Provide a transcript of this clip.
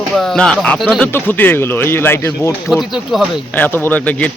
না, আপনাদের তো ক্ষতি হয়ে গেল, এই লাইটের বোর্ড ক্ষতি তো একটু হবেই। এত বড় একটা গেট।